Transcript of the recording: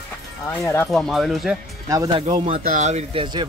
આ અહીંયા રાખવામાં આવેલું છે ને આ બધા ગૌ માતા આવી રીતે છે.